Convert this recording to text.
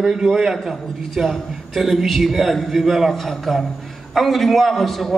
Radio ya tla go di tsaya, thelebišene ya di lebela kgakala. A Modimo a go sego.